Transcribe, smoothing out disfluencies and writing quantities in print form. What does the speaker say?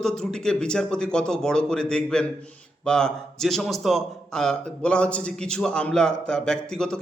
ত্রুটিকে বিচারপতি কত বড় করে দেখবেন, বা যে সমস্ত বলা হচ্ছে যে কিছু আমলা তা ব্যক্তিগত।